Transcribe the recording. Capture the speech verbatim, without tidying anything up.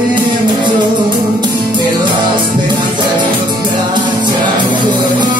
E la speranza di toccarti ancora.